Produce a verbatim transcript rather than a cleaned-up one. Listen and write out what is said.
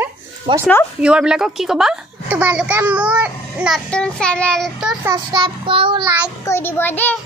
বৈষ্ণৱ, ভিউৱাৰবিলাকক কি ক'বা? তোমালোকে মোৰ নতুন চেনেলটো ছাবস্ক্ৰাইব কৰোঁ, লাইক কৰি দিব দেই।